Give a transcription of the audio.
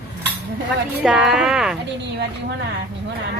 สวัสดี จ้า อันนี้นี่สวัสดีหัวหน้านี่หัวหน้า